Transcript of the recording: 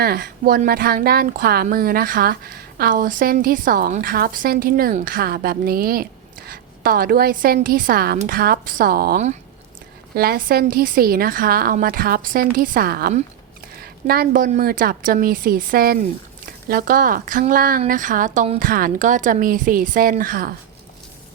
วนมาทางด้านขวามือนะคะ เอาเส้นที่ 2 ทับเส้นที่ 1 ค่ะแบบนี้ ต่อด้วยเส้นที่ 3 ทับ 2 และเส้นที่ 4 นะคะ เอามาทับเส้นที่ 3 ด้านบนมือจับจะมี 4 เส้น แล้วก็ข้างล่างนะคะ ตรงฐานก็จะมี 4 เส้นค่ะ